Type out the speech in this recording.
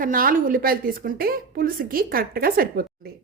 4 ఉల్లిపాయలు తీసుకుంటే పులుసుకి కరెక్ట్గా సరిపోతుంది.